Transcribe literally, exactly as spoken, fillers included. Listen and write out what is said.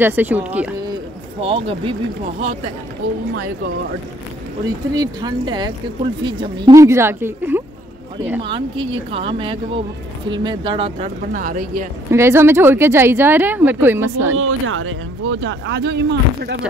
जैसे शूट किया। फॉग अभी भी बहुत है, ओ my God, और इतनी ठंड है कि कुल्फी जमी। एग्जैक्टली। और ईमान की ये काम है कि वो फिल्में धड़ाधड़ बना रही है। गाइस हमें छोड़ के जाई जा रहे हैं, बट कोई मसला नहीं। वो जा रहे हैं, वो जा, आ जाओ ईमान फटाफट।